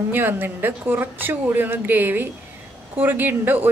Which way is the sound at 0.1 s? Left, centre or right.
Right.